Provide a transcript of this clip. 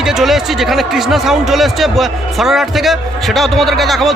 চলে এসেছি যেখানে কৃষ্ণা সাউন্ড চলে এসেছে সরেরহাট থেকে, সেটাও তোমাদেরকে দেখাবো।